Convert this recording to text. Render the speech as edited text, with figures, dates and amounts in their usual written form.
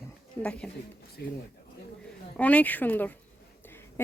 দেখেন, অনেক সুন্দর।